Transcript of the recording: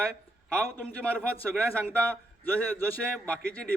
हांव तुमचे मार्फत सगळ्यांक सांगता, जशें जशें बाकीची.